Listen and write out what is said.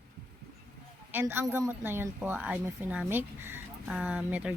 And ang gamot na yun po ay mefenamic,